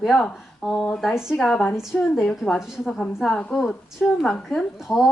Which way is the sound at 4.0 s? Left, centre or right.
Centre.